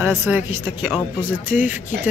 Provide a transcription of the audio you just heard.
Ale są jakieś takie o pozytywki.